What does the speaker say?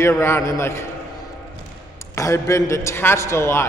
Around, and like I've been detached a lot.